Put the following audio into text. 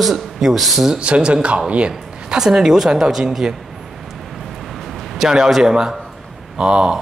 是有时层层考验，它才能流传到今天。这样了解吗？哦。